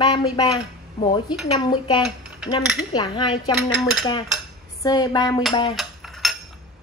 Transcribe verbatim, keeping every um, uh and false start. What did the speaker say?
ba mươi ba, mỗi chiếc năm mươi k, năm chiếc là hai trăm năm mươi k. C ba mươi ba.